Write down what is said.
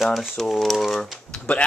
Dinosaur. But